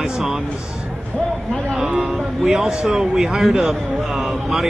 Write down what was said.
Songs. We hired a